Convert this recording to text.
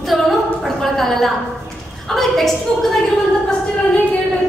ಉತ್ತರವನ್ನು ಪಡ್ಕೊಳಕ್ಕಾಗಲ್ಲ. ಆಮೇಲೆ ಟೆಕ್ಸ್ಟ್ ಬುಕ್ದಾಗಿರುವಂಥ ಪ್ರಶ್ನೆಗಳನ್ನೇ ಕೇಳಬೇಕು.